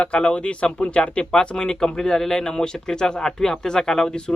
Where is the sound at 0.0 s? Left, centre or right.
Left.